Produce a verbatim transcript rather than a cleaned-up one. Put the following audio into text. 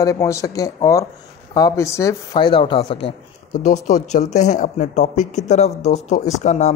पहुंच सकें और आप इससे फ़ायदा उठा सकें। तो दोस्तों चलते हैं अपने टॉपिक की तरफ। दोस्तों इसका नाम।